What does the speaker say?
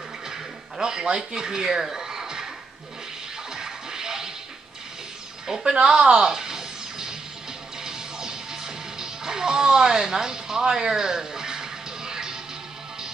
I don't like it here. Open up! Come on, I'm tired.